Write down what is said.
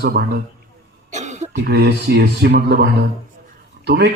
भांडण, तिकडे SC SC मधलं भांडण. तुम्ही.